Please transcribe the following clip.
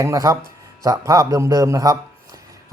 งนะครับ สภาพเดิมๆนะครับ